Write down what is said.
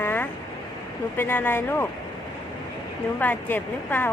หนูเป็นอะไรลูก หนูบาดเจ็บหรือเปล่า?